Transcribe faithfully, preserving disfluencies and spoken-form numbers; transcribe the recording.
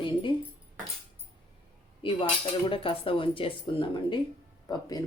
ఈ వాటర్ కూడా కాస్త వంచేసుకుందామండి. పప్పు.